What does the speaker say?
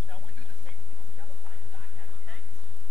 Now we'll do the same thing on the other side, backhand, okay?